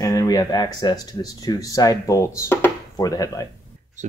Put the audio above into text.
And then we have access to these two side bolts for the headlight. So